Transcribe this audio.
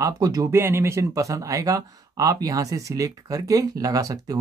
आपको जो भी एनिमेशन पसंद आएगा आप यहाँ से सिलेक्ट करके लगा सकते हो।